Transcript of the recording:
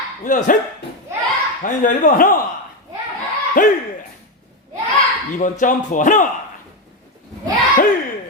우자 셋. 강의자 1번 하나, 둘. 2번 점프 하나, 둘.